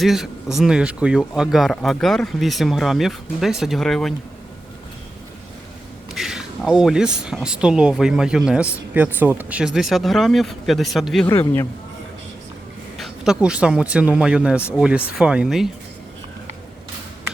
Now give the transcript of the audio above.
Зі знижкою агар-агар 8 грамів 10 гривень. Оліс столовий майонез 560 грамів 52 гривні. В таку ж саму ціну майонез Оліс файний.